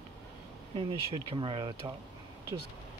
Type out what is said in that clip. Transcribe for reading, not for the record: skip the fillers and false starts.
And they should come right out of the top. Just